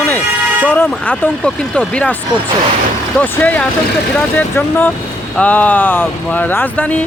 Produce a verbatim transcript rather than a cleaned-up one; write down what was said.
চরম আতঙ্ক কিন্তু বিরাজ করছে। তো সেই আতঙ্ক বিরাজের জন্য রাজধানী।